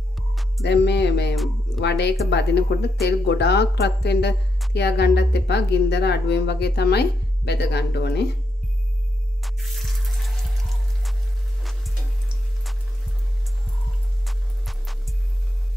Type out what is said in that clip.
දැන් මේ වඩ එක බදිනකොට තෙල් ගොඩාක් රත් වෙන්න තියාගන්නත් එපා. ගින්දර අඩුවෙන් වගේ තමයි බැද ගන්න ඕනේ.